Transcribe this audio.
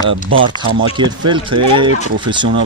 Բարդ համակերպվել, թե պրոֆեսիոնալ։